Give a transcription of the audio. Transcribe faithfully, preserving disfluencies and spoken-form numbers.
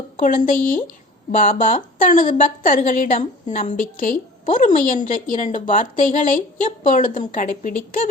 குழந்தையே, பாபா தனது பக்தர்களிடம் நம்பிக்கை, பொறுமை என்ற இரண்டு வார்த்தைகளை எப்பொழுதும் கடைபிடிக்க.